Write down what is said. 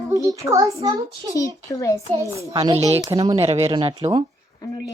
కోసం చీట్లు వేసి అను లేఖనము నెరవేరునట్లు. అను.